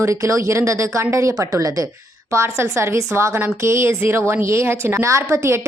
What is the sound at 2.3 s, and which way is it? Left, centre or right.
A woman's voice, right.